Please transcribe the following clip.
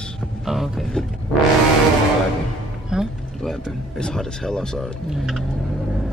Oh, okay. What happened? Huh? What happened? It's hot as hell outside.